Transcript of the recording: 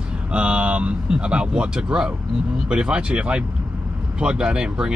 About what to grow. But if I plug that in, bring